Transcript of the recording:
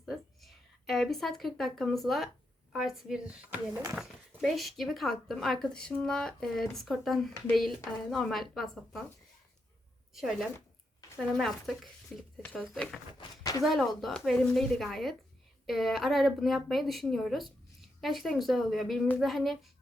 1 saat 40 dakikamızla artı bir diyelim. 5 gibi kalktım. Arkadaşımla Discord'dan değil, normal WhatsApp'tan. Şöyle deneme yaptık. Birlikte çözdük. Güzel oldu. Verimliydi gayet. Ara ara bunu yapmayı düşünüyoruz. Gerçekten güzel oluyor. Birbirimize hani.